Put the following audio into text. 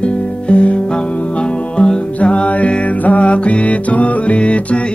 Mama wambyaye nzakwitura iki?